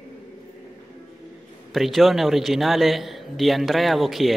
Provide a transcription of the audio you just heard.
Prigione originale di Andrea Vochieri.